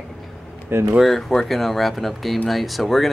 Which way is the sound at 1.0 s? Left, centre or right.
Centre.